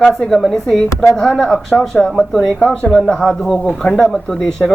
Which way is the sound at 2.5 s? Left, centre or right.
Centre.